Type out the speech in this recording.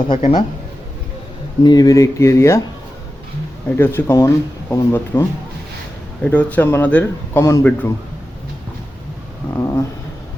থাকে না, নিরিবিলি একটি এরিয়া। এটা হচ্ছে common common bathroom. এটা হচ্ছে আমাদের কমন বেডরুম।